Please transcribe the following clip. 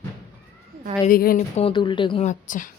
আর এদিকে পোঁত উল্টে ঘুমাচ্ছে।